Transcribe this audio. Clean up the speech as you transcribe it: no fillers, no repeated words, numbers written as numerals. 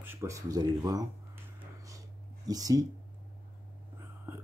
Je sais pas si vous allez le voir. Ici,